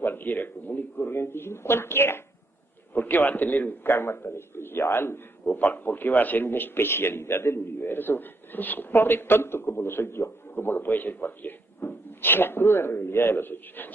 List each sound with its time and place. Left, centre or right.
0.0 s a man's voice: left
5.4 s a man's voice: left